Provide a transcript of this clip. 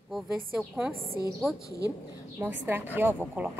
Vou ver se eu consigo aqui mostrar aqui, ó. Vou colocar.